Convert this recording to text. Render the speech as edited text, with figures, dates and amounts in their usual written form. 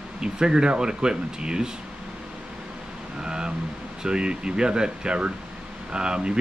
You figured out what equipment to use. So you've got that covered. You've